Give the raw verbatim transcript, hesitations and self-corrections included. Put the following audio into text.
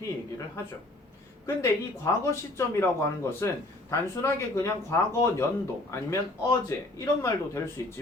얘기를 하죠. 근데 이 과거 시점이라고 하는 것은 단순하게 그냥 과거 연도 아니면 어제 이런 말도 될 수 있지만.